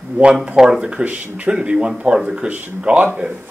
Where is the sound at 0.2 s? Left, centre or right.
Right.